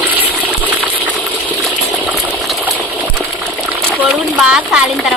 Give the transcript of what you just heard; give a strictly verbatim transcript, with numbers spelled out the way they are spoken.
కోడిగుడ్డు బాగా కాలిన తర్వాత.